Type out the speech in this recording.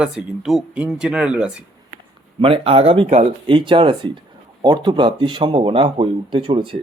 রাশি কিন্তু in general রাশি, মানে আগামীকাল এই চার রাশির অর্থপ্রাপ্তির সম্ভাবনা হয়ে উঠতে চলেছে।